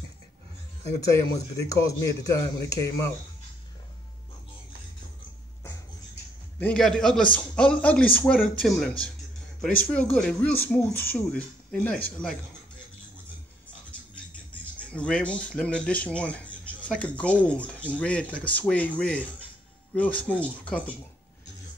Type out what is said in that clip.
I ain't gonna tell you how much, but they cost me at the time when it came out. Then you got the ugly sweater Timberlands. But it's real good. They're real smooth shoes. They're nice. I like them. The red ones, limited edition one. It's like a gold and red, like a suede red. Real smooth, comfortable.